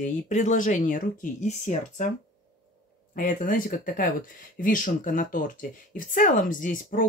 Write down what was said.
И предложение руки и сердца. А это, знаете, как такая вот вишенка на торте. И в целом здесь про